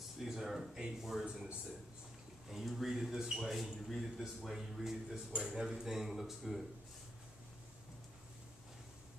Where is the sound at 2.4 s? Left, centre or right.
Centre.